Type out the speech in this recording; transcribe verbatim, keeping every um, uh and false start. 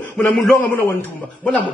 muna mulonga muna wantumba. Mbona.